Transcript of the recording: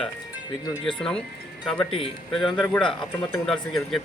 విజ్ఞప్తి చేస్తున్నాము. కాబట్టి ప్రజలందరూ కూడా అప్రమత్తంగా ఉండాల్సిందిగా విజ్ఞప్తి.